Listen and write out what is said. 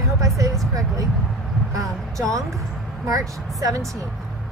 I hope I say this correctly. Jong, March 17th.